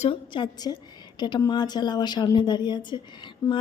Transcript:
যাচ্ছে। এটা একটা মাছ আলা আবার সামনে দাঁড়িয়ে আছে।